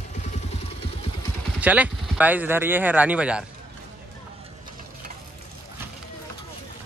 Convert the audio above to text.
चले गाइस, इधर ये है रानी बाजार।